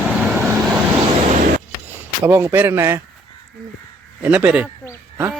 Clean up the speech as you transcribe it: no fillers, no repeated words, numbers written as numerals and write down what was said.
பாப்பா, உங்கள் பேர் என்ன? என்ன பேர்? ஆ?